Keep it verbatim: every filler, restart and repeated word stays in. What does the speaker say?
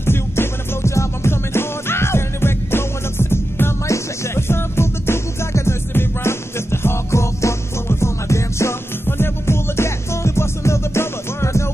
Still giving a blowjob, I'm coming hard. Standing erect, blowing up, I might check. No time for the cuckoo, gaga nursery rhyme. Just a hardcore funk flowing from my damn trunk. I never pull a gat to bust another brother. I know.